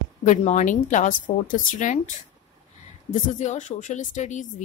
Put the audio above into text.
Good morning, class 4th student. This is your social studies.